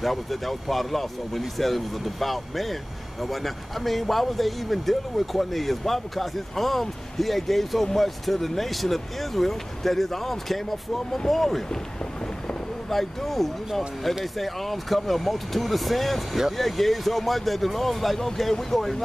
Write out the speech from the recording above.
That was part of the law. So when he said it was a devout man and whatnot, I mean, why was they even dealing with Cornelius? Why? Because his alms, he had gave so much to the nation of Israel that his alms came up for a memorial. It was like, dude, you know, as they say, alms cover a multitude of sins. Yep. He had gave so much that the Lord was like, okay, we go.